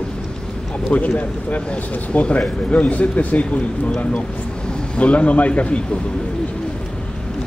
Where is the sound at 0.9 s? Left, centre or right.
Left.